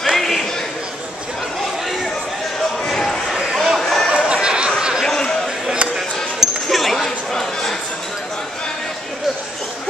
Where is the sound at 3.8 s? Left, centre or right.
Centre.